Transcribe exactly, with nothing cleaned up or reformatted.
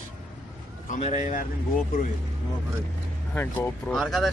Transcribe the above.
Kamerayı verdim, GoPro'yu. GoPro'yu. GoPro. Arkadaş.